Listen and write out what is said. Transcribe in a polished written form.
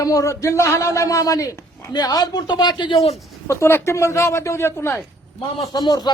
समोर जिल्हा हलवलाय मामाने. मी आज बोलतो बाकी घेऊन, पण तुला किंमत गावात देऊ देतो नाही मामा समोर.